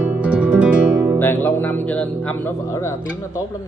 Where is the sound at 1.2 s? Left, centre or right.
Centre.